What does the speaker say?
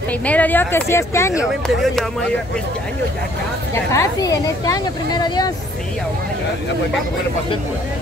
Primero Dios que sí este año. Primeramente Dios, ya vamos a llegar este año, ya casi. Ya casi, en este año, primero Dios. Sí, ya vamos a llegar. Ya pues, que comer el pastel, pues.